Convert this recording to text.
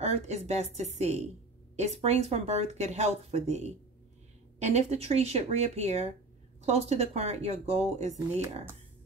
Earth is best to see. It springs from birth good health for thee. And if the tree should reappear, close to the current, your goal is near.